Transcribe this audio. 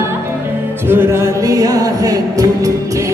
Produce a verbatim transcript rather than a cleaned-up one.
चुरा लिया है तुमने।